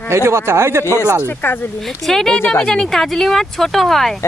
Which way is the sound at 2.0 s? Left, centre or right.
Centre.